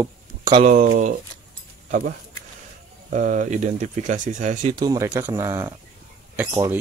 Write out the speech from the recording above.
Kalau apa identifikasi saya sih itu mereka kena E. coli.